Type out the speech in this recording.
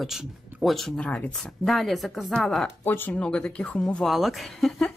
Очень, очень нравится. Далее заказала очень много таких умывалок.